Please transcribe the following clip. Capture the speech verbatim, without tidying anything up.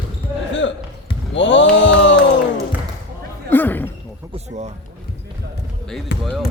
나이스. 와. 어, 성끝 좋아. 메이드 좋아요.